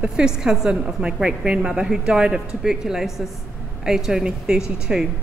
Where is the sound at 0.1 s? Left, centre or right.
Centre.